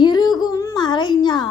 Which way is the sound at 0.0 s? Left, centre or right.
Centre.